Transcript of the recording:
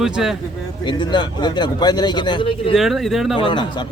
എന്തിനാ ഇതെന്തിനാ കുപ്പായം എന്തിനാ? ഇതേടുന്ന വന്ന്.